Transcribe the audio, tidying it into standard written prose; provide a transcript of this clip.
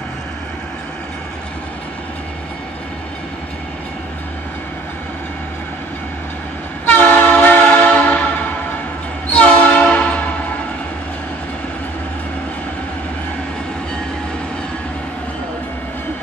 (no speech)